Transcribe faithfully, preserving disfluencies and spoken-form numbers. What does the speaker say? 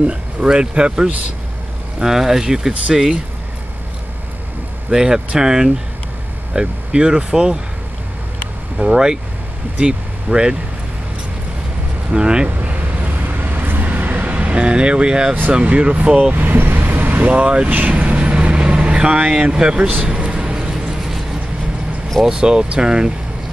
Red peppers, uh, as you could see, they have turned a beautiful, bright, deep red. All right. And here we have some beautiful, large cayenne peppers, also turned.